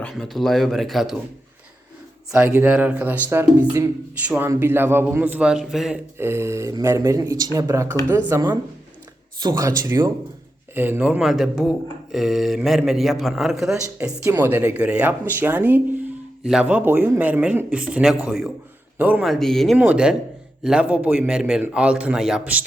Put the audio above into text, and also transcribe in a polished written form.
Rahmetullahi ve berekatuhu. Saygıdeğer arkadaşlar, bizim şu an bir lavabomuz var ve mermerin içine bırakıldığı zaman su kaçırıyor. Normalde bu mermeri yapan arkadaş eski modele göre yapmış. Yani lavaboyu mermerin üstüne koyuyor. Normalde yeni model lavaboyu mermerin altına yapıştırıyor.